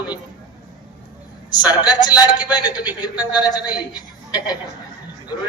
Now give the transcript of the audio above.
सरकारची लाडकी बहीण आहे तुम्ही, कीर्तन करायचं नाही. बरोबर.